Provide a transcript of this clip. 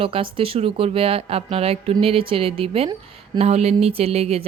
আসতে শুরু করবে, আপনারা একটু নেড়ে চেড়ে দিবেন, না হলে নিচে লেগে।